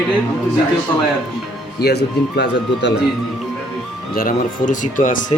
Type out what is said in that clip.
দ্বিতীয় তলায় আর কি। ইয়াজউদ্দিন প্লাজার দোতলা। জি জি। যারা আমার পরিচিত আছে।